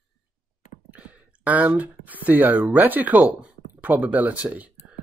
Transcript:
and theoretical probability.